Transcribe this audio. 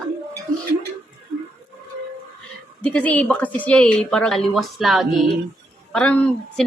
Di kasi iba kasi siya eh. Parang aliwas lagi. Parang.